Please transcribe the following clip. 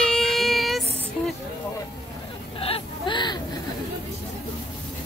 Cheese!